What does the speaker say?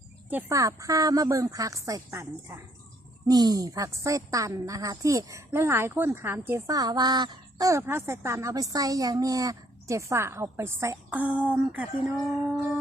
เจ๊ฟ้าพามาเบิงผักไส้ตันค่ะ นี่ผักไส้ตันนะคะ ที่หลายๆคนถามเจ๊ฟ้าว่า เออผักไส้ตันเอาไปใส่อย่างเนี้ยเจ๊ฟ้าเอาไปใส่อ่อมค่ะพี่น้อ